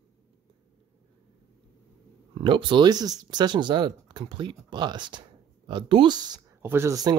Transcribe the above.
Nope, so at least this session's not a complete bust. Deuce. Hopefully it's just a single.